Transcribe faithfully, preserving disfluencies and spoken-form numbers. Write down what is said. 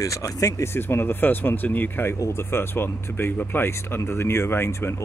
I think this is one of the first ones in the U K, or the first one to be replaced under the new arrangement.